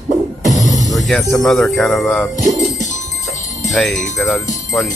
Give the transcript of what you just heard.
We got some other kind of pay that I wasn't.